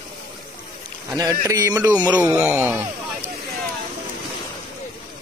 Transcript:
Aneuk tri mandum baru.